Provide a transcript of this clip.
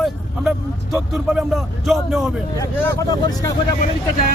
আমরা তদ্রুপভাবে আমরা জবাব নেওয়া হবে। কথা পরিষ্কার করে বলে দিতে চাই।